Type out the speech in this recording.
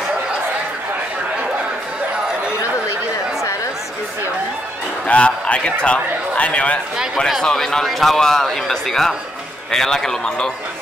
You know the lady that sat us is the owner? Yeah, I could tell. I knew it. Por eso vino el chavo a investigar. Ella es la que lo mandó.